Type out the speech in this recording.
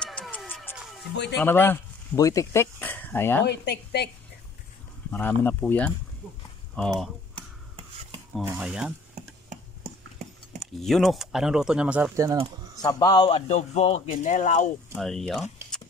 Si Boy Tek. Ano ba? Boy Tik Tik. Ayan. Boy Tek Tek. Marami na po yan. Oh. Oh, ayan. Yun oh. Anong luto niya masarap dyan ano? Sabaw, adobo, ginelaw. Ayan.